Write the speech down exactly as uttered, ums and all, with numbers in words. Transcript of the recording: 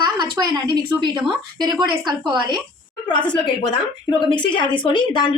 మర్చిపోయానండి మీకు చూపించటము, పెరుగు కూడా వేసి కలుపుకోవాలి. ప్రాసెస్లోకి వెళ్ళిపోదాం. ఇప్పుడు ఒక మిక్సీ జార్ తీసుకొని దాంట్లో.